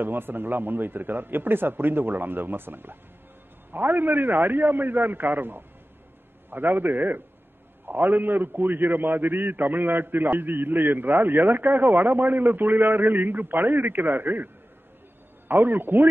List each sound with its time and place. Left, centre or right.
0.0 s a man's voice: right